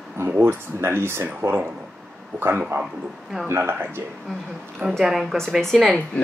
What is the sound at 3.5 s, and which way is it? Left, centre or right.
Speech, right.